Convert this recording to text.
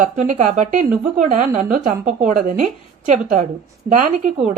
భక్తుని కాబట్టి నువ్వు కూడా నన్ను చంపకూడదని చెబుతాడు. దానికి కూడా.